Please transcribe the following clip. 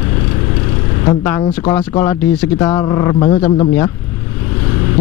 Tentang sekolah-sekolah di sekitar Bangil teman-teman ya.